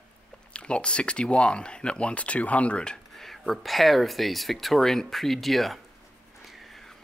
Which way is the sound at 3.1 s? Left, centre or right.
Centre.